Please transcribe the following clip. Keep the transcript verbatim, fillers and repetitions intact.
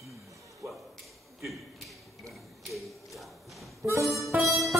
One, two, one, two, three.